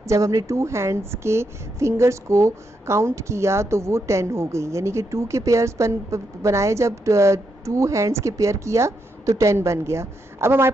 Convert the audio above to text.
जब हमने to hands के फिंगर्स को काउंट किया तो वो 10 हो गई, यानी कि टू के पेयर्स बनाए, जब टू हैंड्स के पेयर किया तो 10 बन गया। अब हमारे।